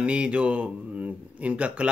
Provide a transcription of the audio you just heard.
जो इनका।